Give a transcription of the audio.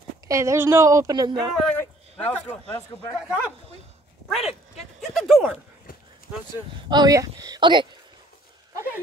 Okay, there's no opening that. Wait, wait, wait. Now let's go back. Come, Brandon, get the door. Oh yeah. Okay. Okay.